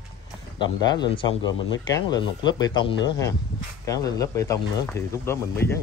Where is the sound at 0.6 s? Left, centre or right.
Centre.